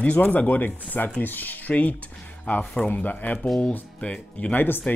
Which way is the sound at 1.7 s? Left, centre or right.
Left.